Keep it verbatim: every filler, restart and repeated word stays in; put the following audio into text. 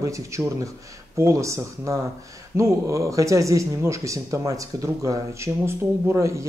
Этих черных полосах на... Ну, хотя здесь немножко симптоматика другая, чем у столбура.